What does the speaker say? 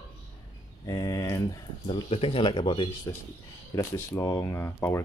And the things I like about this is it has this long power